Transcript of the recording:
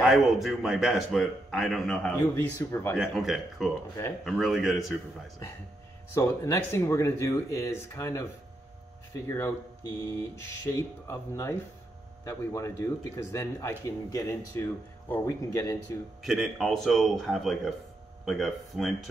I will do my best, but I don't know how. You'll be supervising. Yeah, okay, cool. Okay. I'm really good at supervising. So the next thing we're going to do is kind of figure out the shape of knife that we want to do, because then I can get into, or we can get into. Can it also have like a flint?